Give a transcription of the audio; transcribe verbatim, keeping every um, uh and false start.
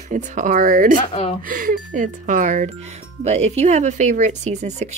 It's hard. Uh-oh. It's hard. But if you have a favorite season six